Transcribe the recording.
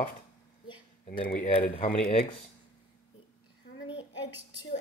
Yeah. And then we added how many eggs? How many eggs? 2.